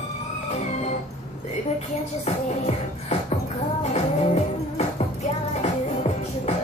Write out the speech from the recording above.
Baby, can't you see I'm calling? A guy like you should.